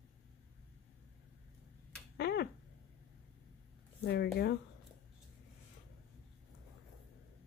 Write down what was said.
Ah, there we go.